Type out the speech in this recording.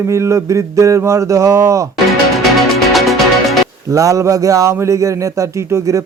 মিলল বৃদ্ধের মরদেহ। লালবাগে আওয়ামী লীগের নেতা টিটো।